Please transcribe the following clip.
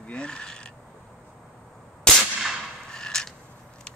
Again.